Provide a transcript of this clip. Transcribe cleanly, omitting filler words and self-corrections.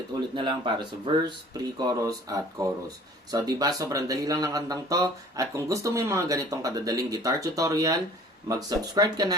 Ulit na lang para sa verse, pre-chorus, at chorus. So, di ba sobrang dali lang ng kantang to? At kung gusto mo yung mga ganitong kadadaling guitar tutorial, mag-subscribe ka na.